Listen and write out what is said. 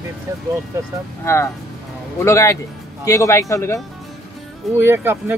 थे दोस्त सब। हाँ, वो लोग आए थे। के को बाइक था लोग? वो एक अपने।